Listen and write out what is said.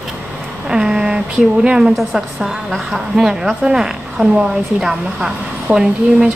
ผิวเนี่ยมันจะสักๆนะคะ เหมือนลักษณะคอนวอยสีดำนะคะ คนที่ไม่